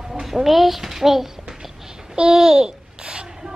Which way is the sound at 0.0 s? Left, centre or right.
Centre.